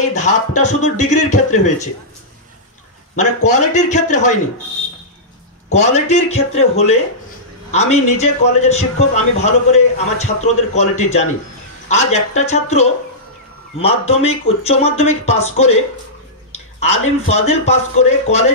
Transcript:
এই ধাপটা শুধু ডিগ্রির ক্ষেত্রে হয়েছে, মানে কোয়ালিটির ক্ষেত্রে হয়নি। কোয়ালিটির ক্ষেত্রে হলে আমি নিজে কলেজের শিক্ষক, আমি ভালো করে আমার ছাত্রদের কোয়ালিটি জানি। আজ একটা ছাত্র মাধ্যমিক উচ্চ মাধ্যমিক পাস করে, আলিম ফাজিল পাস করে কলেজ।